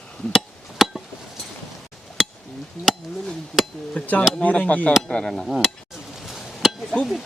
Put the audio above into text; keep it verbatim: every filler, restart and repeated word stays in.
என்னோட பக்கம் இருக்கிறாரு அண்ணா.